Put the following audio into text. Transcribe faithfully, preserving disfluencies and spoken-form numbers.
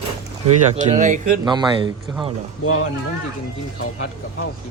เฮ้ยอยากกิน เกิดอะไรขึ้น หน่อไม้คือเฮาเหรอ บัวอันผมสิกินกินข้าวผัดกะเพรา.